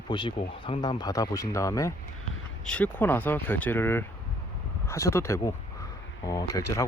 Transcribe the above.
보시고 상담 받아 보신 다음에 싣고 나서 결제를 하셔도 되고, 결제를 하고.